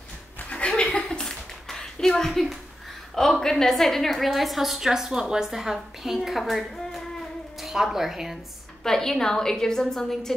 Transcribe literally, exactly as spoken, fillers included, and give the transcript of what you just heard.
Come here. Oh goodness, I didn't realize how stressful it was to have paint covered toddler hands. But you know, it gives them something to